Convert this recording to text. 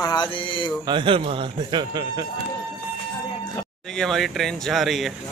महादेव, हर महादेव। देखिए हमारी ट्रेन जा रही है।